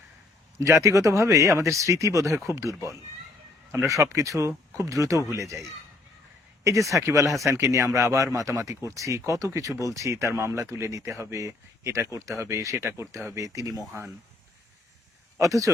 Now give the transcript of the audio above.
জাতিগতভাবে আমাদের স্মৃতি বোধহয় খুব দুর্বল। আমরা সবকিছু খুব দ্রুত ভুলে যাই। এই যে সাকিব আল হাসানকে নিয়ে আমরা আবার মাতামাতি করছি, কত কিছু বলছি, তার মামলা তুলে নিতে হবে, এটা করতে হবে, সেটা করতে হবে, তিনি মহান। অথচ